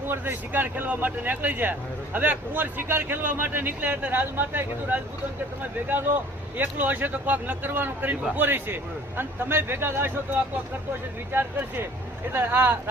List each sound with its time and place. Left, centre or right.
0.1 s speech: right
6.6 s speech: right
11.3 s speech: right